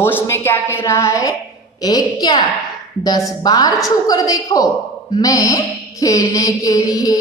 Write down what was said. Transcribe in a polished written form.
जोश में क्या कह रहा है? एक क्या, 10 बार छू कर देखो, मैं खेलने के लिए।